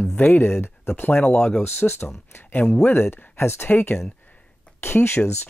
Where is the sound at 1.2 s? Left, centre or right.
Left.